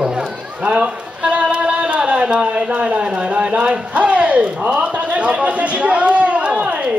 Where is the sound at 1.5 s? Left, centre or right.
Right.